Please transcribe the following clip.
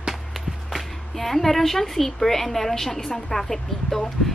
Yan, meron siyang zipper and meron siyang isang pocket dito.